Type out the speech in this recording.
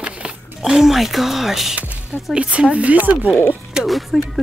Oh my gosh. That's like it's invisible. That looks like the